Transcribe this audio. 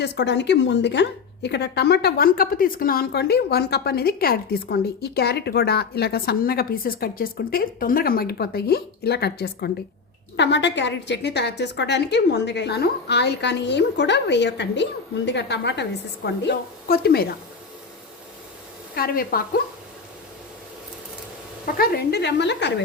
చేసుకోవడానికి ముందుగా ఇక్కడ టమాటా 1 కప్ తీసుకున్నాం అనుకోండి, 1 కప్ అనేది క్యారెట్ తీసుకోండి. ఈ క్యారెట్ కూడా ఇలాగ సన్నగా పీసెస్ కట్ చేసుకుంటే తొందరగా మగ్గిపోతాయి. ఇలా కట్ చేసుకోండి. టమాటా క్యారెట్ చట్నీ తయారు చేసుకోవడానికి ముందుగా నేను ఆయిల్ కానీ ఏమి కూడా వేయకండి. ముందుగా టమాటా వేసేసుకోండి. కొత్తిమీర, కరివేపాకు, ఒక 2 రెమ్మల కరివేపాకు.